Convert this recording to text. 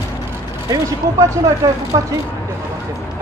재윤 씨 꽃받침 할까요? 꽃받침?